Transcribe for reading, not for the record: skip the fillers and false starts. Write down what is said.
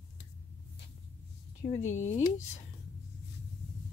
Two of these.